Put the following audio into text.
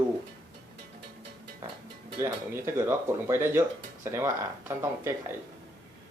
เรื่องตรงนี้ถ้าเกิดว่ากดลงไปได้เยอะ แสดงว่าท่านต้องแก้ไข